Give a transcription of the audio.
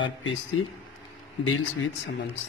CRPC deals with summons.